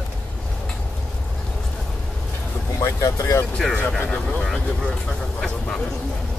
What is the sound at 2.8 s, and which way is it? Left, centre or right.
Vehicle, left.